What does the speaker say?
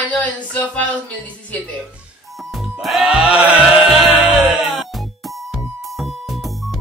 Año en Sofa 2017. Bye.